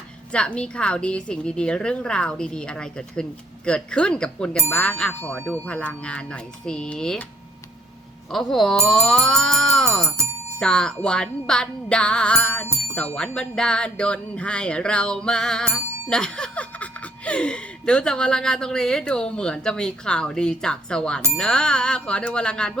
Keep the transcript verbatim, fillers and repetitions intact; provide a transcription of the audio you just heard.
จะมีข่าวดีสิ่งดีๆ เรื่องราวดีๆ อะไรเกิดขึ้นเกิดขึ้นกับคุณกันบ้างอ่ะขอดูพลังงานหน่อยสิ โอ้โห สวรรค์บันดาล สวรรค์บันดาลดลให้เรามานะ ดูจากพลังงานตรงนี้ดูเหมือนจะมีข่าวดีจากสวรรค์นะ ขอดูพลังงาน